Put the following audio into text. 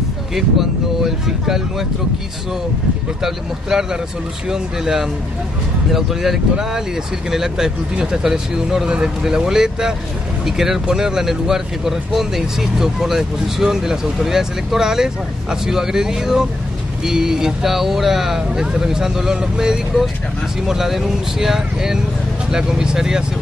Que es cuando el fiscal nuestro quiso mostrar la resolución de la autoridad electoral y decir que en el acta de escrutinio está establecido un orden de la boleta y querer ponerla en el lugar que corresponde, insisto, por la disposición de las autoridades electorales, ha sido agredido y está ahora revisándolo en los médicos. Hicimos la denuncia en la comisaría.